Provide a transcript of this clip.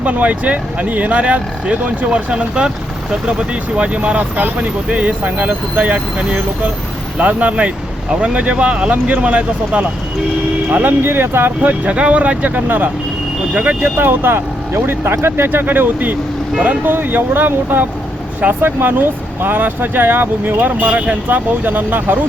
बनवायचे आणि येणाऱ्या 100-200 वर्षानंतर छत्रपती शिवाजी महाराज काल्पनिक होते हे सांगायला सुद्धा या ठिकाणी हे लोक लाजणार नाहीत. औरंगजेबा आलमगीर म्हणायचा स्वतःला. आलमगीर याचा अर्थ जगावर राज्य करणारा. तो जगज्जेता होता, एवढी ताकद त्याच्याकडे होती. परंतु एवढा मोठा शासक माणूस महाराष्ट्राच्या या भूमीवर मराठ्यांचा बहुजनांना हरू.